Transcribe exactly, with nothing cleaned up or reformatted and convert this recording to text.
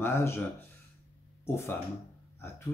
Hommage aux femmes, à toutes.